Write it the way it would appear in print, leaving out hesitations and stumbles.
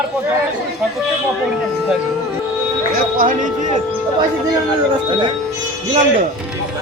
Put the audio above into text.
দিলাম তো।